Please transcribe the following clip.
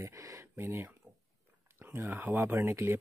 मैंने हवा भरने के लिए।